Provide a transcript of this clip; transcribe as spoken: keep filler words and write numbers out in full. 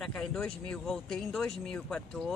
Para cá em dois mil, voltei em dois mil e quatorze.